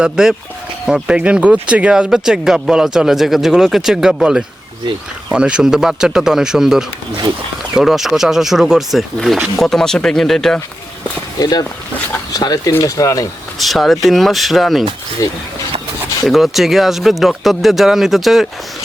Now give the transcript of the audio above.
যাতে আমার প্রেগনেন্ট গরু চেকে আসবে, চেক গাপ বলা চলে, যেগুলোকে চেক গাপ বলে। জি। অনেক সুন্দর বাচ্চাটা তো অনেক সুন্দর। জি। তো রসকস আসা শুরু করছে। জি। কত মাসে প্রেগনেন্ট এটা? এটা 3.5 মাস রানিং। 3.5 মাস রানিং। জি। এগুলো চেকে আসবে, ডক্টরদের যারা নিতে চায়।